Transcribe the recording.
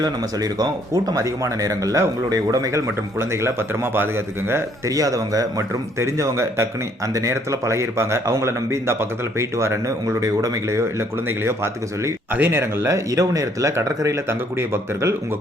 நம்ம சொல்லியிருக்கோம். கூட்டம் அதிகமான நேரங்களில் உங்களுடைய உடைமைகள் மற்றும் குழந்தைகளை பத்திரமா பாதுகாத்துக்குங்க. தெரியாதவங்க மற்றும் தெரிஞ்சவங்க டக்குன்னு அந்த நேரத்தில் பழகியிருப்பாங்க. அவங்கள நம்பி இந்த பக்கத்தில் போயிட்டு வரேன்னு உங்களுடைய உடைமைகளையோ இல்லை குழந்தைகளையோ பார்த்துக்க சொல்லி, அதே நேரங்களில் இரவு நேரத்தில் கடற்கரையில் தங்கக்கூடிய பக்தர்கள் உங்க